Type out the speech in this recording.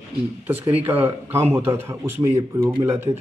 तस्करी का काम होता था उसमें ये प्रयोग में लाते थे।